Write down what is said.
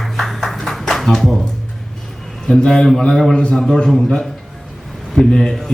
അപ്പോൾ എന്തായാലും വളരെ വളരെ സന്തോഷമുണ്ട്. പിന്നെ.